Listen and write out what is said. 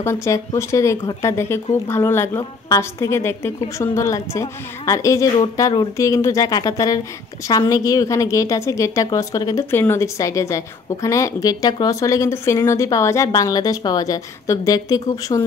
তখন চেকপোস্টের এই ঘরটা দেখে খুব ভালো লাগলো, পাশ থেকে দেখতে খুব সুন্দর লাগছে। আর এই যে রোডটা, রোড দিয়ে কিন্তু যায় কাঁটাতারের সামনে গিয়ে ওখানে গেট আছে, গেটটা ক্রস করে কিন্তু ফেনী নদীর সাইডে যায়। ওখানে গেটটা ক্রস হলে কিন্তু ফেনী নদী পাওয়া যায়, বাংলাদেশ পাওয়া যায়। তো দেখতে খুব সুন্দর।